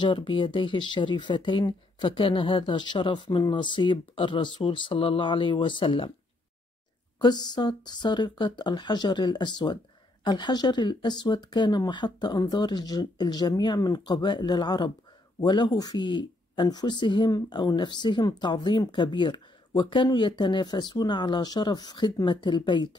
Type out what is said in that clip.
بيديه الشريفتين، فكان هذا الشرف من نصيب الرسول صلى الله عليه وسلم. قصة سرقة الحجر الأسود. الحجر الأسود كان محط أنظار الجميع من قبائل العرب، وله في أنفسهم أو نفسهم تعظيم كبير، وكانوا يتنافسون على شرف خدمة البيت.